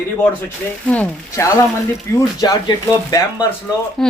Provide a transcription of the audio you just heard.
Borders వచ్చినాయి. చాలా మంది ప్యూర్ జార్జెట్ లో, బ్యాంబర్స్ లో.